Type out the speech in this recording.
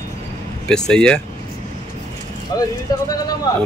बेश सही है।